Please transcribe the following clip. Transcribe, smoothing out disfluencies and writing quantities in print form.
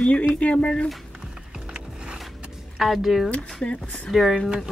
You eat hamburger? I do. Since during